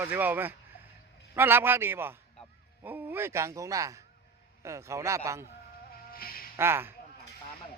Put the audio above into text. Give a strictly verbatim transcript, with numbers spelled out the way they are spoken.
สิเว้าไหม นอนหลับคักดีบ่ ครับ โอ้ยกลางทงหน้า เออเขาหน้าปัง อ่า ปลามัน